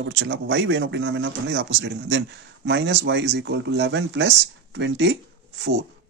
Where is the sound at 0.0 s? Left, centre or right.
Right.